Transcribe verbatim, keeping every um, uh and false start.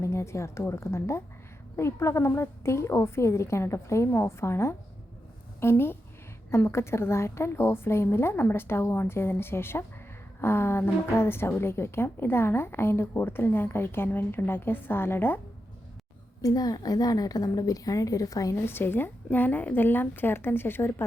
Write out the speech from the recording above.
ഇങ്ങനെ ചേർത്ത് കൊടുക്കുന്നുണ്ട്. അപ്പോൾ ഇപ്പോഴൊക്കെ നമ്മൾ തീ ഓഫ് ചെയ്തിരിക്കുകയാണ് കേട്ടോ, ഫ്ലെയിം ഓഫാണ്. ഇനി നമുക്ക് ചെറുതായിട്ട് ലോ ഫ്ലെയിമിൽ നമ്മുടെ സ്റ്റൗ ഓൺ ചെയ്തതിന് ശേഷം നമുക്കത് സ്റ്റൗവിലേക്ക് വെക്കാം. ഇതാണ് അതിന്റെ കൂട്ടത്തിൽ ഞാൻ കഴിക്കാൻ വേണ്ടിയിട്ടുണ്ടാക്കിയ സാലഡ്. ഇതാണ് ഇതാണ് കേട്ടോ നമ്മുടെ ബിരിയാണിയുടെ ഒരു ഫൈനൽ സ്റ്റേജ്. ഞാൻ ഇതെല്ലാം ചേർത്തതിന് ശേഷം ഒരു